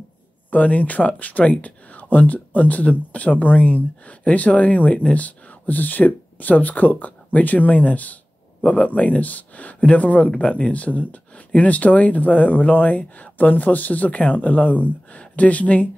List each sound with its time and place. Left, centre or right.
0.5 s speech: left